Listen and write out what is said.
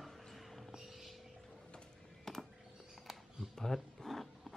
4.